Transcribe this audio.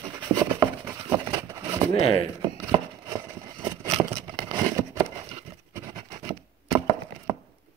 All right.